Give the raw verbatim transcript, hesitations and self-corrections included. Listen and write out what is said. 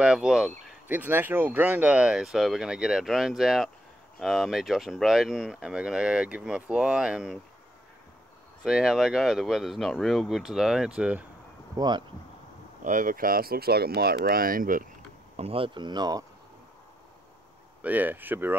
Our vlog. It's International Drone Day, so we're going to get our drones out, uh, me, Josh and Braden, and we're going to give them a fly and see how they go. The weather's not real good today. It's a quite overcast. Looks like it might rain, but I'm hoping not. But yeah, should be right.